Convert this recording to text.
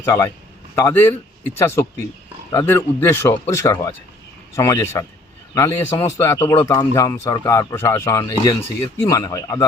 চালায়, তাদের ইচ্ছা শক্তি, তাদের উদ্দেশ্য পরিষ্কার হওয়া চাই সমাজের সাথে। নাহলে এ সমস্ত এত বড় তামঝাম, সরকার, প্রশাসন, এজেন্সি, এর কী মানে হয়?